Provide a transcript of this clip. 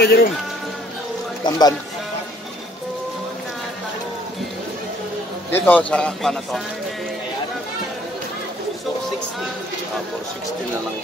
Jerome. Tamban. Dito sa paano to? 460. Ah, 460 na lang.